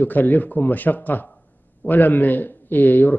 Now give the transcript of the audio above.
يكلفكم مشقة ولم.